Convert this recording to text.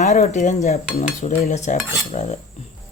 ஆரோட்டி தான் சாப்பிடணும், சுடையில் சாப்பிடக்கூடாது.